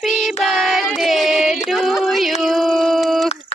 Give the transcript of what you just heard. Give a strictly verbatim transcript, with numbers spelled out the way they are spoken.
Happy birthday to you.